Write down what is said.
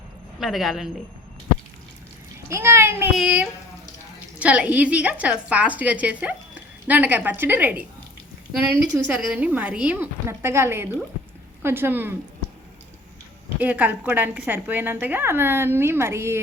మెదగాలండి. ఇంకా అండి చాలా ఈజీగా చాలా ఫాస్ట్గా చేసే దొండకాయ పచ్చడి రెడీ. చూడండి, చూసారు కదండి, మరీ మెత్తగా లేదు, కొంచెం కలుపుకోవడానికి సరిపోయినంతగా, అలాని మరీ.